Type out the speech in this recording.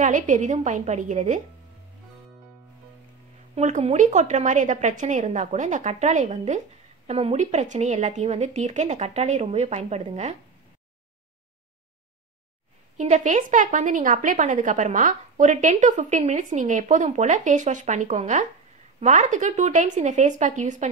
கற்றாழை பெரிதும் பயன்படுகிறது. உங்களுக்கு முடி கொட்டுற மாதிரி ஏதாவது பிரச்சனை இருந்தால் கூட இந்த கற்றாழை வந்து நம்ம முடி பிரச்சனை எல்லாத்தையும் வந்து தீர்க்க இந்த கற்றாழை ரொம்பவே பயன்படுதுங்க. இந்த ஃபேஸ் பேக் வந்து நீங்கள் அப்ளை பண்ணதுக்கு அப்புறமா ஒரு 10 to 15 minutes நீங்கள் எப்போதும் போல் ஃபேஸ் வாஷ் பண்ணிக்கோங்க. வாரத்துக்கு 2 டைம்ஸ் இந்த face pack use பண்ணி.